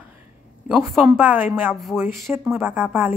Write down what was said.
Yon fanm parèy mwen ap voye chet, mwen pa ka pale.